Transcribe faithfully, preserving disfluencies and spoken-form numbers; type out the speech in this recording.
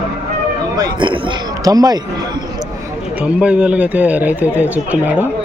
తొంభై. తొంభై వేలుగా అయితే రైతు అయితే చెప్తున్నాడు.